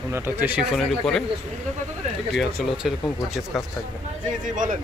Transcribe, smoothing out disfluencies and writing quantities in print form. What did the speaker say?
ওনাটা হচ্ছে শিফনের উপরে, দুই আঁচল হচ্ছে এরকম গর্জিয়াস কাজ থাকবে। জি জি বলেন।